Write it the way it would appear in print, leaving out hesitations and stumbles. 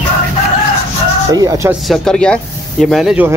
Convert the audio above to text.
सही है। अच्छा चक्कर क्या है, ये मैंने जो है।